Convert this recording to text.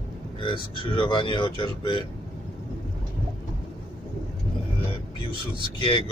Skrzyżowanie chociażby Piłsudskiego.